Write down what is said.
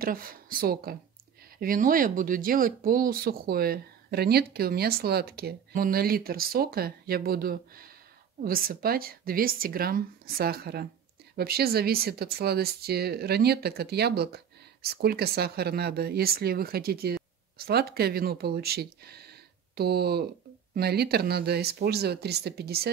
Сока. Вино я буду делать полусухое. Ранетки у меня сладкие. На литр сока я буду высыпать 200 грамм сахара. Вообще зависит от сладости ранеток, от яблок, сколько сахара надо. Если вы хотите сладкое вино получить, то на литр надо использовать 350.